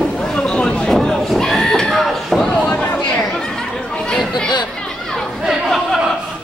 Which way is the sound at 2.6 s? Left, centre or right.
Left.